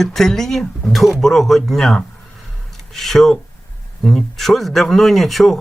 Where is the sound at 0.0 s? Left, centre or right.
Centre.